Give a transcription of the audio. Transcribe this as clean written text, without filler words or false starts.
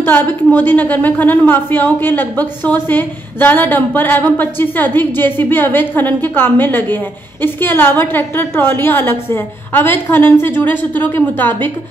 मुताबिक मोदीनगर में खनन माफियाओं के लगभग 100 से ज्यादा डंपर एवं 25 से अधिक जेसीबी अवैध खनन के काम में लगे हैं। इसके अलावा ट्रैक्टर ट्रॉलियां अलग से हैं। अवैध खनन से जुड़े सूत्रों के मुताबिक।